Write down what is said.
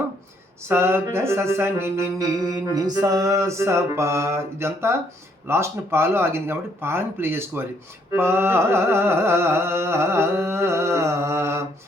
స గ స స ని ని ని ని స స ప. ఇదంతా లాస్ట్ పాలో ఆగింది కాబట్టి పాని ప్లే చేసుకోవాలి. పా.